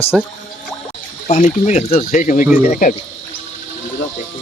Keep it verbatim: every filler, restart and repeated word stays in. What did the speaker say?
আছে। পানি কমে গেছে তো সেই সময় একা।